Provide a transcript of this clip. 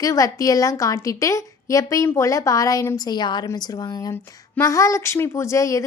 வத்தியெல்லாம் காட்டிட்டு எப்பயும் போல் பாராயணம் செய்ய ஆரம்பிச்சிருவாங்கங்க. மகாலட்சுமி பூஜை.